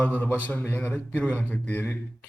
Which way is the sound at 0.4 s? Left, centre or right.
Left.